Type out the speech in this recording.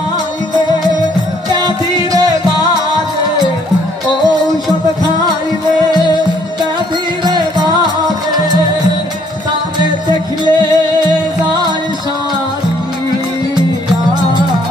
খাইলে ব্যাধিরে বাজে, ঔষধ খাইলে ব্যাধিরে বাজে, তারে দেখলে যায় সারিয়া।